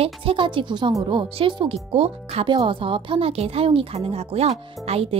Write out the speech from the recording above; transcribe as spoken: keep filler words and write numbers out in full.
세 가지 구성으로 실속 있고 가벼워서 편하게 사용이 가능하고요. 아이들